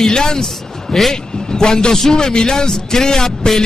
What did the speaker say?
Milans, cuando sube Milans crea peligro.